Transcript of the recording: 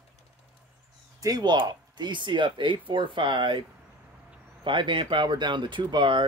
DeWalt DCF 845, 5 amp hour down to 2 bar.